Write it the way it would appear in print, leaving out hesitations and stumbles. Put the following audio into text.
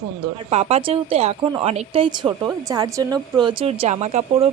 সুন্দর। আর পাপা যেহেতু এখন অনেকটাই ছোট, যার জন্য প্রচুর জামা কাপড়ও।